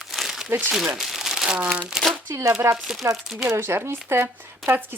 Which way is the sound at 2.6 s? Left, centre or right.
Right.